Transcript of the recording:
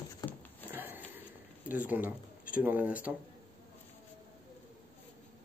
2 secondes, hein. Je te demande un instant.